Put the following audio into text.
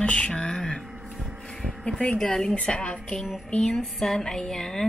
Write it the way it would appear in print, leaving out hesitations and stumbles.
Siya. Ito'y galing sa aking pinsan. Ayan.